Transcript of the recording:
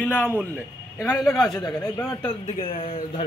বিনামূল্যে। এখানে লেখা আছে, দেখেন এই ব্যানারটার দিকে ধরে।